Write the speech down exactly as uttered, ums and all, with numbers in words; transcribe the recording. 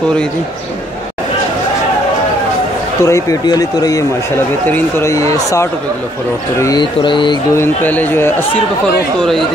हो रही थी। तुरई पेटी वाली तुरई है माशाल्लाह, बेहतरीन तुरई है, साठ रुपये किलो फ़रोख्त हो रही है। तुरई एक दो दिन पहले जो है अस्सी रुपये फ़रोख्त हो रही थी।